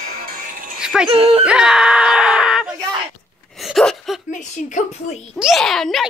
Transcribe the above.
Spiky. Ah! Oh my god. Mission complete. Yeah, nice.